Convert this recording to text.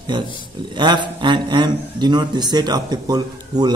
Here F and M denote the set of people who